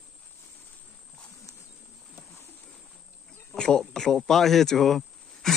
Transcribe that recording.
Alho pa he chu.